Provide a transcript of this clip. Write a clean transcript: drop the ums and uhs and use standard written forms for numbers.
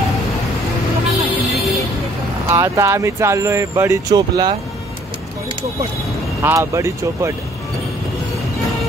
आता आम्ही चाललोय बडी चोपला. हा, बडी चोपट.